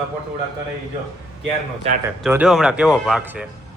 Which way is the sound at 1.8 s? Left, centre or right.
Right.